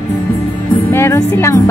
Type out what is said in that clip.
Meron silang